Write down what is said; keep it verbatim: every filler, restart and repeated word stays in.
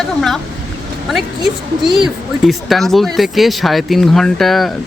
তোমরা মানে কি স্টিফ। ইস্তানবুল থেকে সাড়ে তিন ঘন্টা।